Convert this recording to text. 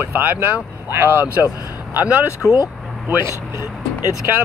5 now. Wow. So I'm not as cool, which it's kind of